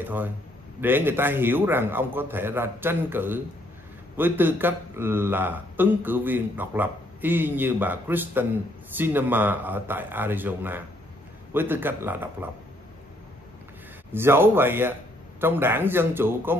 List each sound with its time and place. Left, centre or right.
0.0 s a man's voice: centre
14.1 s speech: centre